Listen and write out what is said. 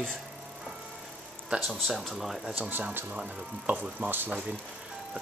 That's on sound to light, that's on sound to light, never bother with master laving. But